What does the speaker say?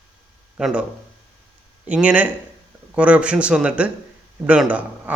കണ്ടോ, ഇങ്ങനെ കുറേ ഓപ്ഷൻസ് വന്നിട്ട് ഇവിടെ കണ്ടോ.